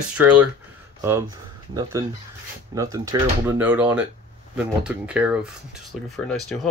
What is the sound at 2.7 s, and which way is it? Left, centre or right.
Speech, centre.